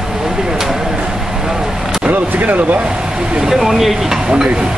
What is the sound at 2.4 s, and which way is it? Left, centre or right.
Speech, right.